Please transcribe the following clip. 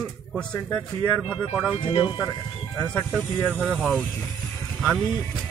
কোশ্চেনটা ক্লিয়ারভাবে করা উচিত এবং তার অ্যান্সারটাও ক্লিয়ারভাবে হওয়া উচিত। আমি